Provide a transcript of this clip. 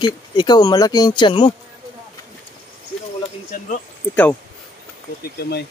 Ikaw, malaki yung tiyan mo. Sino malaking tiyan, bro? Ikaw. Putik kamay.